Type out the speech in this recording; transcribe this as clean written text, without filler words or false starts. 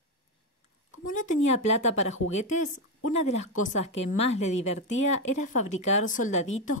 Como no tenía plata para juguetes, una de las cosas que más le divertía era fabricar soldaditos.